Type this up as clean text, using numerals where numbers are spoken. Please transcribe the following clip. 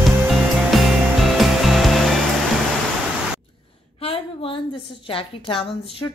Hi everyone, this is Jackie Tomlin. This is your